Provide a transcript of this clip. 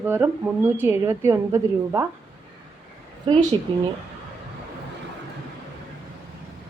വെറും 379 രൂപ, free shipping.